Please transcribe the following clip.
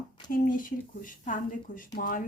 Hem yeşil kuş, pembe kuş, mavi.